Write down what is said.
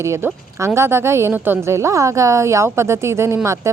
ಹಂಗಾದಾಗ ಏನೂ ತೊಂದರೆ ಇಲ್ಲ. ಆಗ ಯಾವ ಪದ್ಧತಿ ಇದೆ ನಿಮ್ಮ ಅತ್ತೆ.